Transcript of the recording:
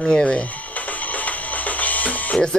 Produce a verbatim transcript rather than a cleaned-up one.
nieve. Este